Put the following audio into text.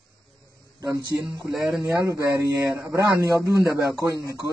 Dɔm cin ku lɛɛr nhial bï bɛ riɛɛr, abï raan niɔpdun dɛ bɛ kony në kööl.